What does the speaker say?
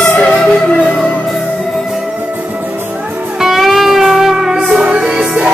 Standing.